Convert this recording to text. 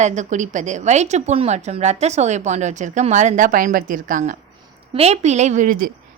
கலந்து குடிப்பது வயிற்றுப்புண் மற்றும் இரத்த சோகை போன்றவற்றிற்கு மருந்தாக பயன்படுத்தியிருக்காங்க. வேப்பிலை விழுது.